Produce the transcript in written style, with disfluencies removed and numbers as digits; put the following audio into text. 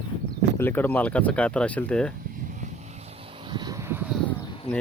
पलीकडं मालकाचं काय तर असेल ते. आणि.